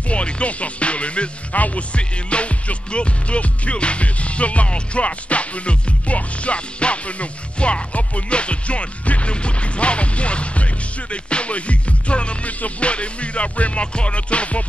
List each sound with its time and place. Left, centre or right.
0.1 s music: left